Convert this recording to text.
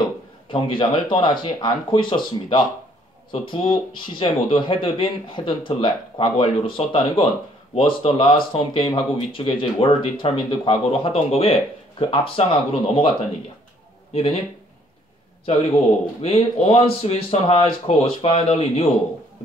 경기장을 떠나지 않고 있었습니다. 그래서 두 시제 모두 had been, hadn't left 과거 완료로 썼다는 건 was the last home game 하고 위쪽에 이제 were determined 과거로 하던 거에 그 앞상황으로 넘어갔다는 얘기야. 이해되니? 자, 그리고 once Winston High's coach finally knew.